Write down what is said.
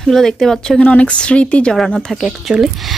এগুলো দেখতে পাচ্ছ, এখানে অনেক স্মৃতি জড়ানো থাকে অ্যাকচুয়ালি।